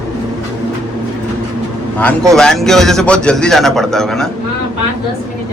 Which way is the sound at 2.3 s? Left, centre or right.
Centre.